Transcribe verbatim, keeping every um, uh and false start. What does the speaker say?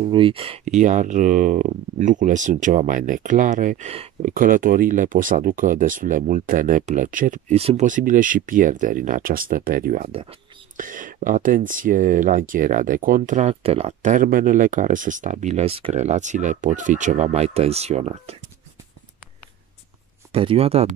Iar lucrurile sunt ceva mai neclare, călătoriile pot să aducă destul de multe neplăceri, sunt posibile și pierderi în această perioadă. Atenție la încheierea de contracte, la termenele care se stabilesc, relațiile pot fi ceva mai tensionate. Perioada